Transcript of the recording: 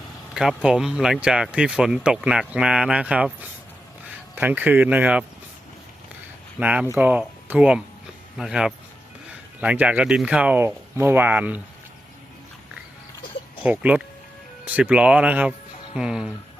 ครับผมหลังจากที่ฝนตกหนักมานะครับ ทั้งคืนนะครับ น้ำก็ท่วมนะครับ หลังจากกระดินเข้าเมื่อวาน6รถ10ล้อนะครับ